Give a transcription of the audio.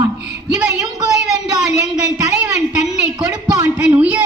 இவையும் குறைவென்றால் எங்கள் தலைவன் தன்னை கொடுப்பான், தன் உயிரை.